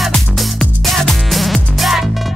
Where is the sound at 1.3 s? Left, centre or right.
Centre.